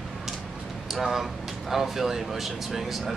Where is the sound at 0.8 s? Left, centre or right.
Centre.